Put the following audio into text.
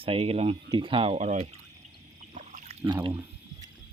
ใสกำลังกินข้าวอร่อย นะครับผม